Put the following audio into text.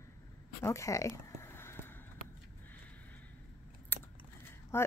Okay.